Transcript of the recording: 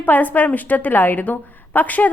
പരസ്പരം ഇഷ്ടത്തിലായിരുന്നു. പക്ഷേ.